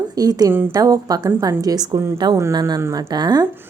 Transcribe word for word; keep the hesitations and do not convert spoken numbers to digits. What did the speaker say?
ఈ తింటా ఒక పక్కన పని చేసుకుంటా ఉన్నాను అనమాట.